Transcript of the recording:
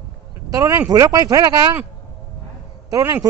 Turun yang Bulog baik bae lah, Kang. Turun yang.